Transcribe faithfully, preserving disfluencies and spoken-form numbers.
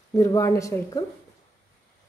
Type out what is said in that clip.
Nirvana ശൽക്കം.